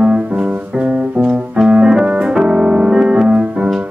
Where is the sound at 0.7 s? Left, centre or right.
Centre.